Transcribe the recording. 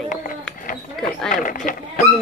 Because I have a tick over